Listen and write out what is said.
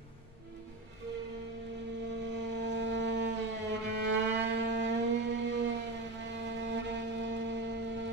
(no speech)